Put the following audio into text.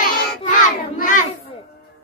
Thermos.